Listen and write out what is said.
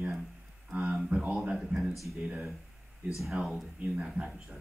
But all of that dependency data is held in that package.